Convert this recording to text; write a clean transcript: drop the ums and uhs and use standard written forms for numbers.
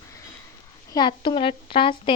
ही आत्तू मला त्रास.